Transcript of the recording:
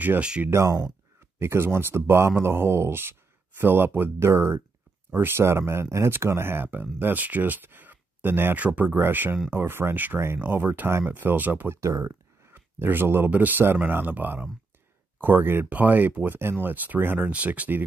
Suggest you don't, because once the bottom of the holes fill up with dirt or sediment, and it's going to happen, that's just the natural progression of a French drain. Over time, it fills up with dirt. There's a little bit of sediment on the bottom. Corrugated pipe with inlets 360